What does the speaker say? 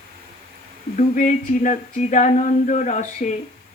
ডুবে চিদানন্দ রসে।